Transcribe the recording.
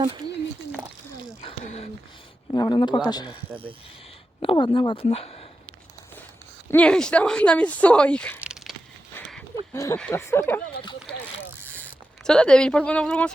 Dobra, no pokaż. No ładne, ładne. Nie wiem, tam jest słoik. Co za debil, podpłynął w drugą.